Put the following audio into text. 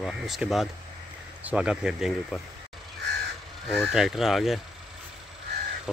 उसके बाद सुहागा फेर देंगे ऊपर। और ट्रैक्टर आ गया।